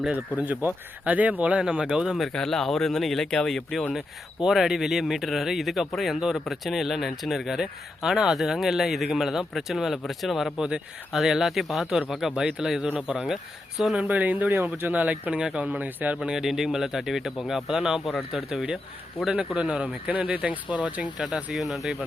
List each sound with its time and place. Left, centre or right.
0.1 s speech: right
1.7 s speech: centre
2.3 s a man's voice: centre
10.6 s speech: centre
12.3 s speech: centre
14.0 s speech: right
16.2 s speech: centre
19.5 s speech: right
21.2 s a man's voice: centre